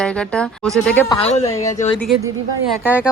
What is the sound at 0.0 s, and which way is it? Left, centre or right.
Speech, centre.